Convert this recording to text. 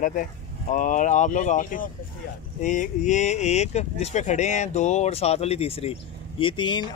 है और आप लोग आके ये एक जिस पे खड़े हैं, दो और साथ वाली तीसरी, ये तीन।